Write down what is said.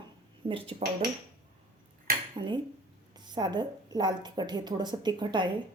मिरची पावडर आणि साधं लाल तिखट, हे थोडंसं तिखट आहे.